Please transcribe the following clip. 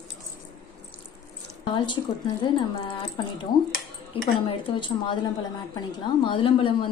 தாளிச்சு கொட்டினது நம்ம ஆட் பண்ணிட்டோம். இப்போ நம்ம எடுத்து வச்ச மாதுளம்பழம் ஆட் பண்ணிக்கலாம். மாதுளம்பழம்.